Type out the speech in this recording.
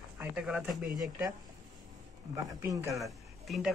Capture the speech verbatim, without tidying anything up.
আরেকটা কালার থাকবে এই যে একটা পিঙ্ক কালার, তিনটা।